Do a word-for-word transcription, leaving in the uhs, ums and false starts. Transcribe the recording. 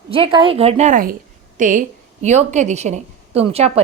जे काही घडणार आहे ते योग्य दिशेने तुमच्या.